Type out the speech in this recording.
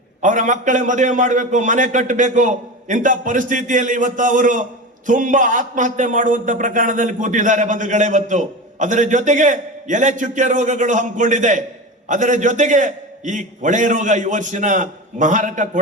ಅವರ ಮಕ್ಕಳ ಮದುವೆ ಮಾಡಬೇಕು, ಮನೆ ಕಟ್ಟಬೇಕು. ಇಂಥ ಪರಿಸ್ಥಿತಿಯಲ್ಲಿ ಇವತ್ತು ಅವರು ತುಂಬಾ ಆತ್ಮಹತ್ಯೆ ಮಾಡುವಂತ ಪ್ರಕರಣದಲ್ಲಿ ಕೂತಿದ್ದಾರೆ ಬಂಧುಗಳೇ ಇವತ್ತು. ಅದರ ಜೊತೆಗೆ ಎಲೆ ಚುಕ್ಕೆ ರೋಗಗಳು ಹಮ್ಮಿಕೊಂಡಿದೆ. ಅದರ ಜೊತೆಗೆ ಈ ಕೊಳೆ ರೋಗ, ಈ ವರ್ಷನ ಮಾರಕ.